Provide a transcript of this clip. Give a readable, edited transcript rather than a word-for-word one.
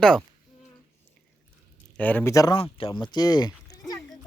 കേട്ടോ. ഏരമ്പിച്ചറിനോ ചമ്മച്ചി.